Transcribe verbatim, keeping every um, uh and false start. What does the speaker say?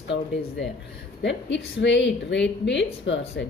Discount is there. Then its rate, rate means percent.